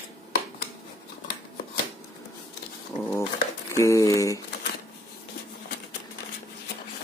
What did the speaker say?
Oke.